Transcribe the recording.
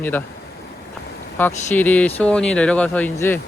확실히 수온이 내려가서인지.